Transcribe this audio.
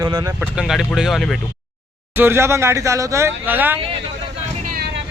होणार नाही. पटकन गाडी पुढे घेऊ आणि भेटू. जोरजा पण गाडी चालवतोय बघा.